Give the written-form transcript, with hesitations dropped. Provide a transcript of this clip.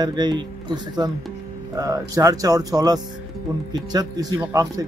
गई, खुसूसन चारचा और चौलस उनकी छत इसी मकाम से।